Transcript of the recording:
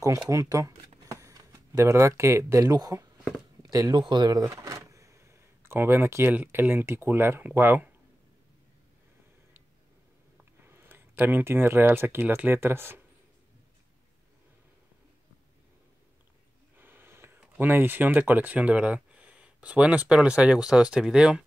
Conjunto de verdad que de lujo, de lujo de verdad. Como ven aquí el lenticular, wow. También tiene realce aquí las letras. Una edición de colección de verdad. Pues bueno, espero les haya gustado este video.